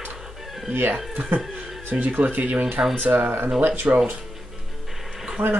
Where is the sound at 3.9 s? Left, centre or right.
Right.